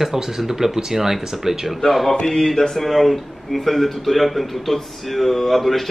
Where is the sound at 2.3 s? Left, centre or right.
Centre.